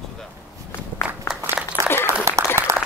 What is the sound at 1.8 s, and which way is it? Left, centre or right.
Applause, right.